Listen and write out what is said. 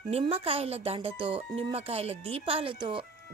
నిమ్మకాయల దండతో, నిమ్మకాయల దీపాలతో.